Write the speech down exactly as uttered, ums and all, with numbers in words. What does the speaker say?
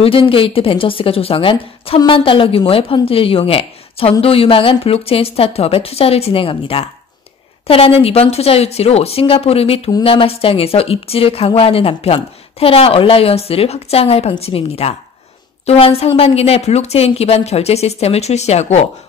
골든게이트 벤처스가 조성한 천만 달러 규모의 펀드를 이용해 전도 유망한 블록체인 스타트업에 투자를 진행합니다. 테라는 이번 투자 유치로 싱가포르 및 동남아 시장에서 입지를 강화하는 한편 테라 얼라이언스를 확장할 방침입니다. 또한 상반기 내 블록체인 기반 결제 시스템을 출시하고